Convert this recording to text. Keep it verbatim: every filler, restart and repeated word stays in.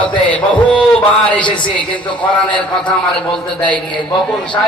বহুবার এসেছি, কিন্তু কোরআনের কথা আমার বলতে দেয়নি। বকুল সাহেব।